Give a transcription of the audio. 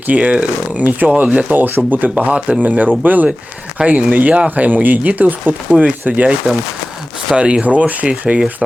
Які нічого для того, щоб бути багатими, не робили. Хай не я, хай мої діти успадкують, сидять там старі гроші, ще є ж там.